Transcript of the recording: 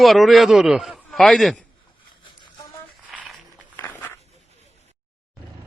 Var oraya doğru. Haydi.